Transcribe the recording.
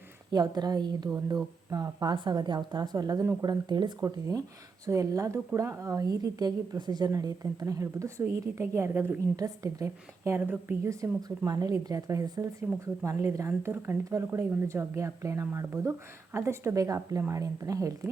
ಯಾವ ಥರ ಇದು ಒಂದು ಪಾಸ್ ಆಗೋದು ಯಾವ ಥರ, ಸೊ ಎಲ್ಲದನ್ನು ಕೂಡ ತಿಳಿಸ್ಕೊಟ್ಟಿದ್ದೀನಿ. ಸೊ ಎಲ್ಲದೂ ಕೂಡ ಈ ರೀತಿಯಾಗಿ ಪ್ರೊಸೀಜರ್ ನಡೆಯುತ್ತೆ ಅಂತಲೇ ಹೇಳ್ಬೋದು. ಸೊ ಈ ರೀತಿಯಾಗಿ ಯಾರಿಗಾದ್ರೂ ಇಂಟ್ರೆಸ್ಟ್ ಇದ್ದರೆ, ಯಾರಾದರೂ PUC ಮುಗಿಸ್ಬಿಟ್ಟು ಮನೇಲಿದ್ದರೆ ಅಥವಾ SSLC ಮುಗಿಸ್ಬಿಟ್ಟು ಮನೇಲಿದ್ದರೆ ಅಂಥವ್ರು ಖಂಡಿತವಾಗ್ಲೂ ಕೂಡ ಈ ಒಂದು ಜಾಬ್ಗೆ ಅಪ್ಲೈನ ಮಾಡ್ಬೋದು. ಆದಷ್ಟು ಬೇಗ ಅಪ್ಲೈ ಮಾಡಿ ಅಂತಲೇ ಹೇಳ್ತೀನಿ.